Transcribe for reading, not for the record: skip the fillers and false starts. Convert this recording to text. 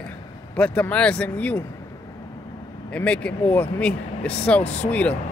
But demising you and making more of me is so sweeter.